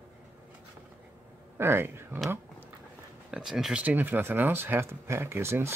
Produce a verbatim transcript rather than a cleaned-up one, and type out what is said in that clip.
Alright, well, that's interesting if nothing else. Half the pack is inside.